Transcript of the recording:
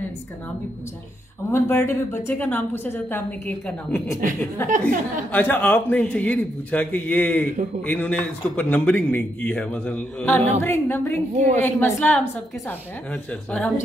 इसका नाम भी पूछा है। अमूमन बर्थडे पे बच्चे का नाम पूछा जाता है, हमने केक का नाम पूछा। अच्छा, आपने इनसे ये नहीं पूछा कि ये इन्होंने इसके ऊपर नंबरिंग नहीं की है मतलब? हाँ, नंबरिंग एक मसला हम सबके साथ है। अच्छा। और हम।